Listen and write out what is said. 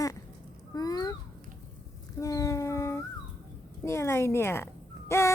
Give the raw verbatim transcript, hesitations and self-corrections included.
อืม นี่อะไรเนี่ย